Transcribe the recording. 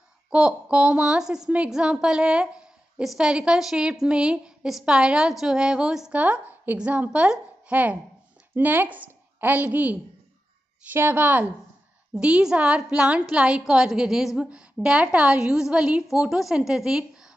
Commas इसमें example है। Spherical shape में स्पाइरल जो है वो इसका एग्जाम्पल है। नेक्स्ट एल्गी, शैवाल। These are plant like organism that are usually photosynthetic.